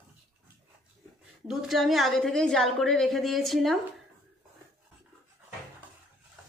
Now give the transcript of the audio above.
দুধটা আমি আগে থেকেই জাল করে রেখে দিয়েছিলাম।